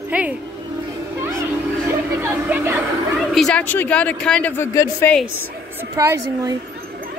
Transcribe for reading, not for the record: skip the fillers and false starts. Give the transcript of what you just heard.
Hey. He's actually got a kind of a good face, surprisingly.